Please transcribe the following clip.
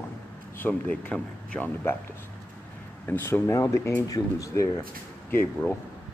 Someday coming, John the Baptist. And so now the angel is there, Gabriel.